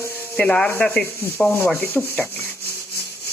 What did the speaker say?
त्याला अर्धा ते पाऊण वाटी तूप टाकलं.